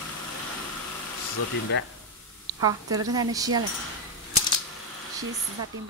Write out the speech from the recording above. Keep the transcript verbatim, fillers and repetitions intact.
四十点半。好，在这个才能写了，写四十点。